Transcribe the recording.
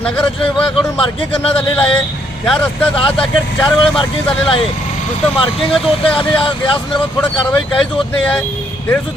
नगररचना विभागाकडून मार्किंग करण्यात आलेलं आहे. त्या रस्त्यात आज अखेर चार वेळा मार्किंग झालेलं आहे. नुसतं मार्किंगच होत आहे आणि या संदर्भात पुढे कारवाई काहीच होत नाही आहे. तरी सुद्धा.